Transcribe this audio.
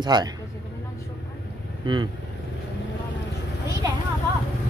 Ntxhais.